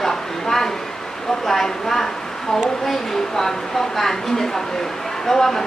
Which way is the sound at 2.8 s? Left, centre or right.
Centre.